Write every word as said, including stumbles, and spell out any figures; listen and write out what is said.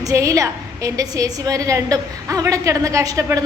ജയിലാ. എന്റെ ചേച്ചിമാർ രണ്ടും അവിടെ കിടന്ന് കഷ്ടപ്പെടുന്ന.